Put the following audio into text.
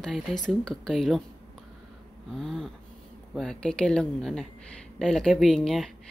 Tay thấy sướng cực kỳ luôn. Đó. Và cái lưng nữa nè. Đây là cái viền nha.